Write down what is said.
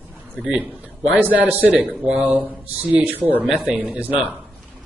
Agreed. Why is that acidic while CH4, methane, is not?